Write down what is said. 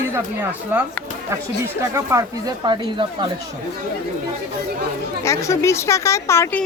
হিজাব নিয়ে আসলাম, 120 টাকা পার পিসের পার্টি হিজাব কালেকশন। 120 টাকায় পার্টি।